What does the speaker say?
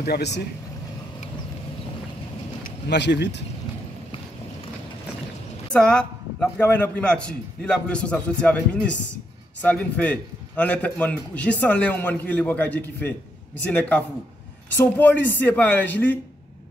Travèse. Mache vit. Sa a, l ap travay nan primati. Li la pou responsab soti avèk minis. Sa l vin fè anlè tèt mòn, jis anlè yon mòn ki rele Bò Kay Dye ki fè. Misye nèg Kafou. Se yon polisye parèj li.